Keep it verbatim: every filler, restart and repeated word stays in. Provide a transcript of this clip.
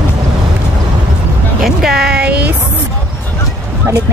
Yan guys. Balik na.